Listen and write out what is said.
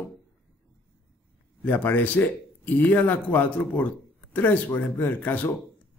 Le aparece i a la 4 por 3, por ejemplo, en el caso.